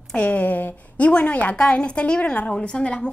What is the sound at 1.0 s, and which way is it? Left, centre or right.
A woman's voice, left.